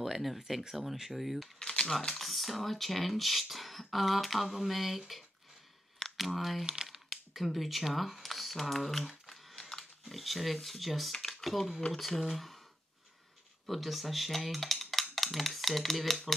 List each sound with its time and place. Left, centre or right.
0.0 s a sound: centre
0.5 s speech: centre
1.6 s typewriter: left
1.9 s speech: centre
6.6 s speech: centre
6.9 s a sound: centre
10.0 s speech: centre
13.7 s speech: centre